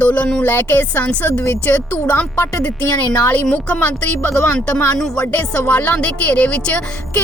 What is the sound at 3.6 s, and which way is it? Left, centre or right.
Speech, left.